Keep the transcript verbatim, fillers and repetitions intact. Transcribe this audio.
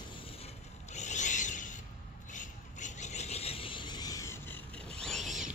(no speech)